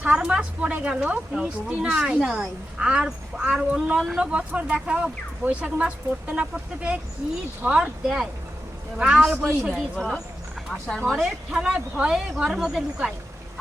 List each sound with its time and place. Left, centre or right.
0.0 s a woman's voice: centre
4.2 s speech: centre
11.1 s speech: centre
11.5 s speech: centre